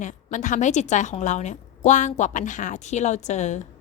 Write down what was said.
เนี่ยมันทำให้จิตใจของเราเนี่ยกว้างกว่าปัญหาที่เราเจอ